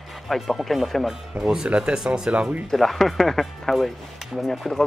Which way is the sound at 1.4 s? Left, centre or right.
Centre.